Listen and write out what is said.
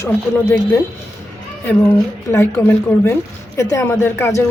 সম্পূর্ণ দেখবেন এবং লাইক কমেন্ট করবেন, এতে আমাদের কাজের।